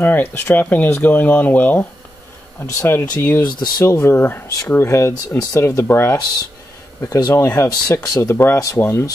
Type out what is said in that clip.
Alright, the strapping is going on well. I decided to use the silver screw heads instead of the brass because I only have 6 of the brass ones.